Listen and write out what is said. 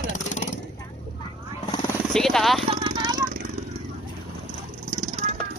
Sige ta ka.